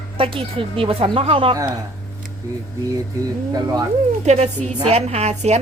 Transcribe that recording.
ตะกี้ถืกดีว่าซั่นเนาะเฮาเนาะ ถืกดี ถืกตลอด เทื่อละ 400,000 500,000